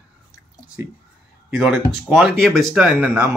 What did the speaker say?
See, இதோட குவாலிட்டியே பெஸ்ட்டாக என்னென்னா.